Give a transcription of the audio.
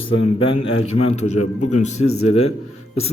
Dostlarım, ben Ercüment Hoca. Bugün sizlere